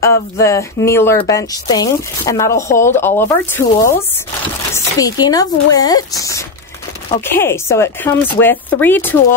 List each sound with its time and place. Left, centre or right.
0.0 s speech: centre